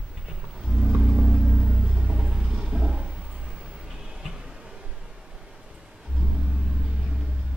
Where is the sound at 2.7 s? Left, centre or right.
Centre.